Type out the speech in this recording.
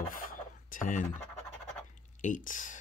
10, 8.